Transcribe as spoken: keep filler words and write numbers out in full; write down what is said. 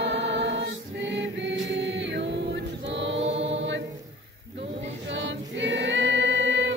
Башни bijuć boj, dušom.